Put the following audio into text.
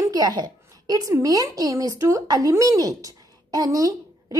क्या है? Its main aim is to eliminate any